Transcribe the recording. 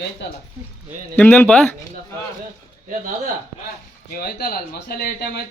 ನಿಮ್ದೇನಪ್ಪ? ಏ ದಾದಾ, ನೀವು ಐತಲ್ಲ ಅಲ್ಲಿ ಮಸಾಲೆ ಐಟಮ್.